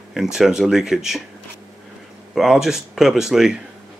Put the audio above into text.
in terms of leakage. But I'll just purposely